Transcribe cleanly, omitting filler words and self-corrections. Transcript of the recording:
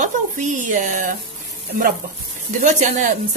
وفي مربى. دلوقتي أنا.